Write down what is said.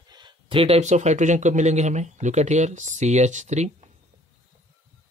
Three types of hydrogen कब मिलेंगे हमें? Look at here, CH3।